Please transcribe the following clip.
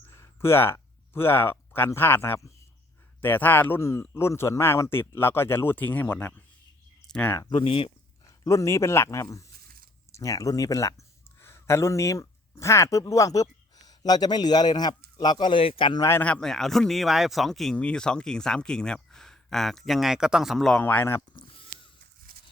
เพื่อกันพลาดนะครับ แต่ถ้ารุ่นส่วนมากมันติด เราก็จะรูดทิ้งให้หมดนะครับ รุ่นนี้เป็นหลักนะครับ เนี่ยรุ่นนี้เป็นหลัก ถ้ารุ่นนี้พลาดปุ๊บร่วงปุ๊บ เราจะไม่เหลือเลยนะครับ เราก็เลยกันไว้นะครับเนี่ยเอารุ่นนี้ไว้สองกิ่งมีสองกิ่งสามกิ่งนะครับ ยังไงก็ต้องสำรองไว้นะครับ